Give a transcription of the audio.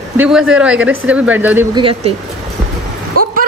दीपू ऐसे करवाई करे, इससे जब बैठ जाओ। दीपू की कहती ऊपर।